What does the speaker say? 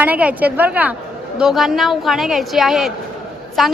उखाणे घ्यायचे आहेत बरं का, दोघांना उखाणे घ्यायचे आहेत.